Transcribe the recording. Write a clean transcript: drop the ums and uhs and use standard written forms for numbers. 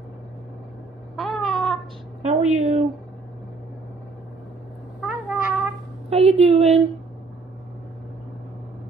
How are you? How you doing?